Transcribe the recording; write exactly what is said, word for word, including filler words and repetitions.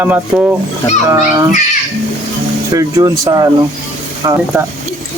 Salamat po, ah, Sir Jun sa ano, ah,